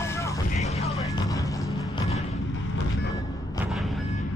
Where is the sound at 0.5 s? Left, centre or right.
Left.